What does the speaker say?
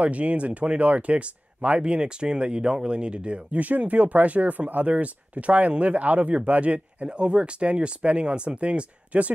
jeans and $20 kicks might be an extreme that you don't really need to do. You shouldn't feel pressure from others to try and live out of your budget and overextend your spending on some things just to